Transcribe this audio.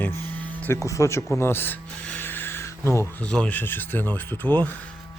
Цей кусочок у нас, ну, зовнішня частина ось тут во.